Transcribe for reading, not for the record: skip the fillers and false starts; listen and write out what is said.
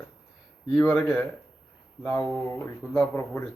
ಈವರೆಗೆ ನಾವು ಈ ಕುಂದಾಪುರ ಪೊಲೀಸ್.